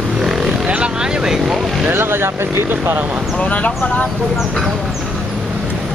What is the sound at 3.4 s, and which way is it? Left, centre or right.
Speech, left.